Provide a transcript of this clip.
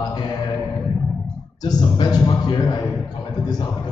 And just some benchmark here, I commented this out.